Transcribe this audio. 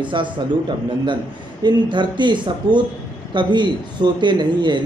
हमेशा सैल्यूट, अभिनंदन। इन धरती सपूत कभी सोते नहीं है।